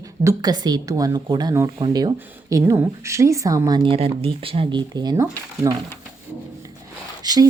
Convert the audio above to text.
ದುಃಖ ಸೇತುವನ್ನು ಕೂಡ ನೋಡಿಕೊಂಡೆವು. ಇನ್ನು ಶ್ರೀ ಸಾಮಾನ್ಯರ ದೀಕ್ಷಾಗೀತೆಯನ್ನು ನೋಡೋಣ. ಶ್ರೀ.